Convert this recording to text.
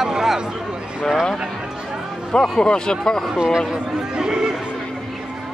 Да. Похоже, похоже.